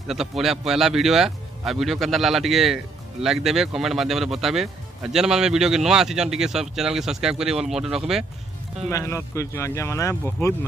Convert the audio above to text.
ଏଟା ତ ବଢ଼ିଆ ପହଲା ଭିଡ଼ିଓ ହେ। ଆଉ ଭିଡ଼ିଓ କେନ୍ତା ଲାଗଲା ଟିକେ ଲାଇକ୍ ଦେବେ, କମେଣ୍ଟ ମାଧ୍ୟମରେ ବତାବେ। ଆଉ ଯେନ୍ ମାନେ ବି ଭିଡ଼ିଓକେ ନୂଆ ଆସିଛନ୍, ଟିକେ ସବ୍ ଚ୍ୟାନେଲ୍କେ ସବସ୍କ୍ରାଇବ୍ କରି ଅଲ୍ ମୋଡ଼ରେ ରଖବେ। ମେହନତ କରିଛୁ ଆଜ୍ଞା ମାନେ, ବହୁତ।